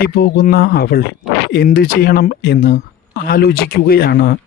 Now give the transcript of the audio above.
പോകുന്ന അവൾ എന്ത് ചെയ്യണം എന്ന് ആലോചിക്കുകയാണ്.